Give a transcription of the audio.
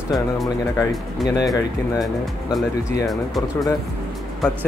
ആണ് നമ്മളിങ്ങനെ കഴിക്കുന്നതിന് നല്ല രുചിയാണ്. കുറച്ചുകൂടെ പച്ച.